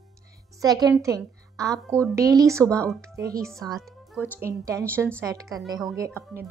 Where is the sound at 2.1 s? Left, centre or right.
Centre.